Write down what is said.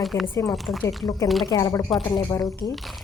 నాకు తెలిసి మొత్తం చెట్లు కిందకి ఏలబడిపోతున్నాయి బరువుకి.